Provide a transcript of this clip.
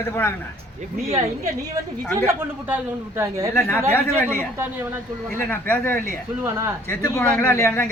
செத்து போனாங்கண்ணா. நீ இங்க நீ வந்து விஜயில கொண்டு போட்டாங்க, கொண்டு விட்டாங்க. இல்ல, நான் பேசவே இல்லையே. கொண்டு விட்டான்னு எவனா சொல்லுவானா? இல்லை, நான் பேசவே இல்லையே. சொல்லுவானா? செத்து போனாங்களா இல்லையான்னு தான்.